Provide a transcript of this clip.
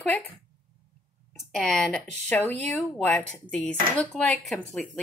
Quick and show you what these look like completely.